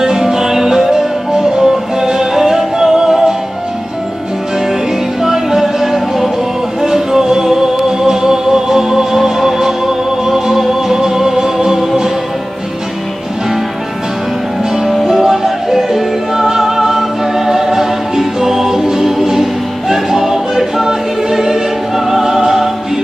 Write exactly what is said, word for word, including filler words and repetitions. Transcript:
Maile hoʻoheno, lei maile hoʻoheno. Ua nahi ave i kou e pōmaikaʻi ka.